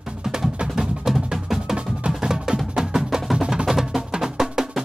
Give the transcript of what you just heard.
(no speech)